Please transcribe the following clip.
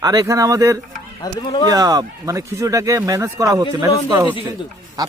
আর এখানে আমাদের মানে খিচুড়িটাকে ম্যানেজ করা হচ্ছে, ম্যানেজ করা হচ্ছে।